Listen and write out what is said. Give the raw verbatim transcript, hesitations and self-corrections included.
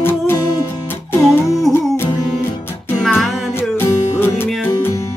우리 나려버리면.